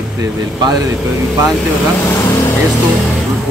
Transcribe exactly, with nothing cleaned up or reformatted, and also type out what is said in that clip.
De, del padre de Pedro Infante, ¿verdad? Esto.